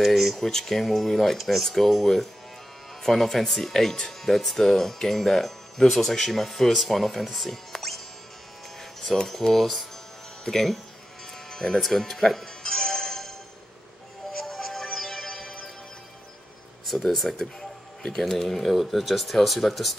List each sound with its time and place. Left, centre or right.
0.0 s speech: centre
0.4 s speech: centre
0.8 s speech: centre
1.4 s speech: centre
4.2 s speech: centre
7.7 s music: centre
9.4 s speech: centre
11.8 s speech: centre
12.6 s music: centre
17.0 s speech: centre
17.4 s music: left
18.1 s speech: centre